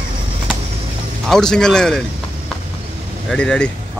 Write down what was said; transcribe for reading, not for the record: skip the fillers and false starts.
ଆଉ ଗୋଟେ single ନେଇଗଲେଣି। Ready ready.